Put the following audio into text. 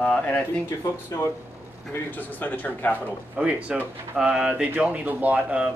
And I think... Do folks know what, maybe just explain the term capital. Okay, so they don't need a lot of